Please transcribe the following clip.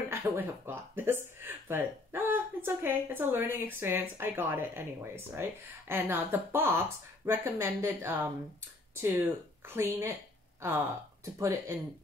I would have got this, but it's okay. It's a learning experience. I got it anyways, right? And the box recommended to clean it, to put it in.